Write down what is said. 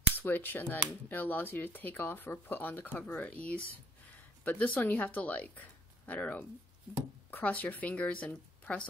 Switch, and then it allows you to take off or put on the cover at ease. But this one you have to, like, I don't know, cross your fingers and press.